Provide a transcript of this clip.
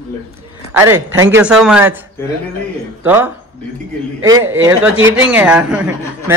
अरे thank you so much. तेरे लिए नहीं है। तो दीदी के लिए। ये तो चीटिंग है यार।